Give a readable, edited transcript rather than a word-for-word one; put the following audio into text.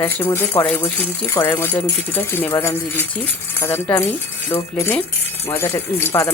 গ্যাসের মধ্যে কড়াই বসিয়ে দিচ্ছি। কড়াইয়ের মধ্যে আমি কিছুটা চিনে বাদাম দিয়ে দিচ্ছি। বাদামটা আমি লো ফ্লেমে ময়দাটা বাদাম।